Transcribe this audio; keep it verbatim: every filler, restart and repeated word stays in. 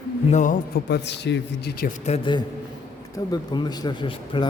No, popatrzcie, widzicie wtedy, kto by pomyślał, że